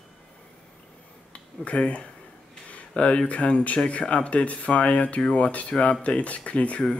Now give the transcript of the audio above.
Okay, you can check update file. Do you want to update? Click